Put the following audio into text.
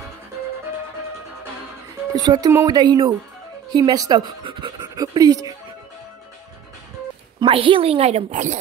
This was the moment that he knew he messed up. Please. My healing item.